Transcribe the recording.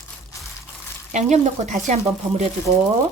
양념 넣고 다시 한번 버무려주고.